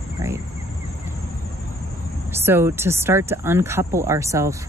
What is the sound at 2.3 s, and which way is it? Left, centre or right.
Speech, centre.